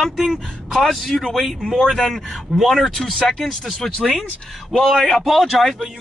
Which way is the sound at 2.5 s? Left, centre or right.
Centre.